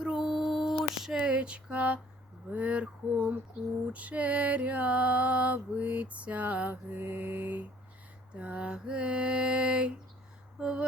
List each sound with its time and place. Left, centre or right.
0.0 s female singing: centre; by 2.0 s right
2.5 s music: right
3.6 s a sound: centre
3.9 s music: right
6.9 s mantra: right
8.3 s music: right